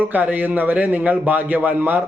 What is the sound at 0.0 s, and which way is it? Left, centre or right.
A man's voice, right.